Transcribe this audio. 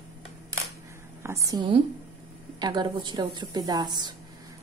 Assim. Agora, eu vou tirar outro pedaço.